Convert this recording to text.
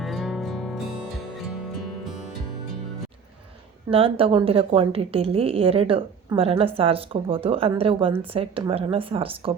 ನಾನು ತಗೊಂಡಿರೋ ಕ್ವಾಂಟಿಟಿಲಿ 2 ಮರನ ಸಾರಿಸ್ಕೋಬೋದು, ಅಂದರೆ ಒಂದು ಸೆಟ್ ಮರನ ಸಾರಿಸ್ಕೋಬೋದು.